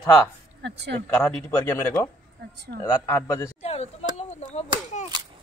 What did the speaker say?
था। अच्छा। एक कड़ा ड्यूटी पड़ गया मेरे को। अच्छा। रात 8 बजे से।